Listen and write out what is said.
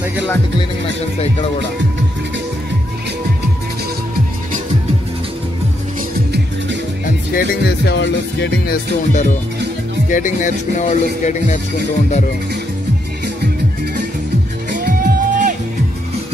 దగ్గర లాంటి cleaning machines ఇక్కడ కూడా. అండ్ స్కేటింగ్ చేసేవాళ్ళు స్కేటింగ్ చేస్తూ ఉంటారు, స్కేటింగ్ నేర్చుకునే వాళ్ళు స్కేటింగ్ నేర్చుకుంటూ ఉంటారు.